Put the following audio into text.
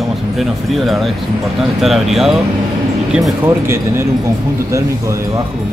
Estamos en pleno frío, la verdad es importante estar abrigado y qué mejor que tener un conjunto térmico debajo como